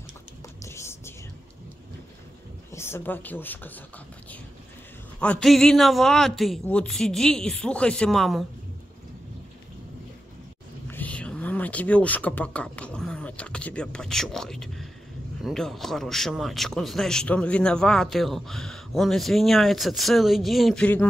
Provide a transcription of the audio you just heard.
Потрясти. И собаке ушко закапать. А ты виноватый. Вот сиди и слухайся маму. Все, мама тебе ушко покапала. Мама так тебя почухает. Да, хороший мальчик. Он знает, что он виноватый. Он извиняется целый день перед